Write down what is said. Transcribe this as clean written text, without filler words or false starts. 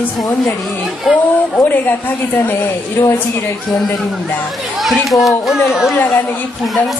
소원들이 꼭 올해가 가기 전에 이루어지기를 기원드립니다. 그리고 오늘 올라가는 이 풍등.